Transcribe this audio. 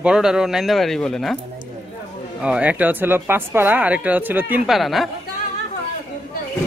বড়টারও নাইন্দাবাড়ি বলে না? ও, একটা হচ্ছিল পাঁচপাড়া আর একটা হচ্ছিল তিনপাড়া না?